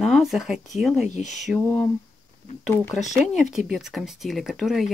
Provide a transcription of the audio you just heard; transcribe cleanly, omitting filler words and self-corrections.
Она захотела еще то украшение в тибетском стиле, которое я